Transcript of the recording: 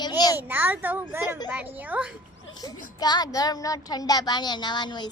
એ નાવ તો હું ગરમ પાણી હો. કા ગરમ નો, ઠંડા પાણી નાવાનું હોય.